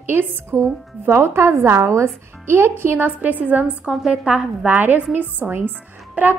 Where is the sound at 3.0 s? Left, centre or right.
Right.